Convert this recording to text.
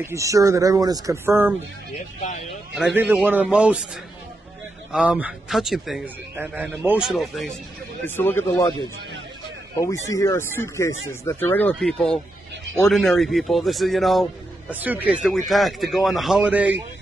Making sure that everyone is confirmed. And I think that one of the most touching things and emotional things is to look at the luggage. What we see here are suitcases that the regular people, ordinary people, this is a suitcase that we pack to go on a holiday.